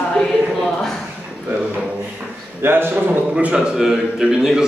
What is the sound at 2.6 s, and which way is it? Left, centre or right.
Speech, right.